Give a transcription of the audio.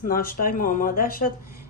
ناشتای ما آماده شد.